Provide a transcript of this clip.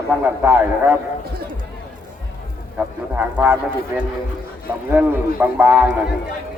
ทางด้านใต้นะครับ ครับจุดหางพานมันจะเป็นน้ำเงินบางๆนะครับ